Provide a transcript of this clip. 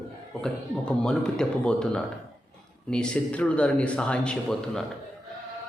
ఒక మలుపు తిప్పబోతున్నాడు. నీ శత్రువుల ద్వారా నీ సహాయం చేయబోతున్నాడు.